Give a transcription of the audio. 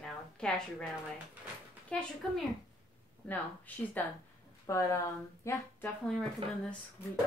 Now, Cashew ran away. Cashew, come here. No, she's done. But yeah, definitely recommend this.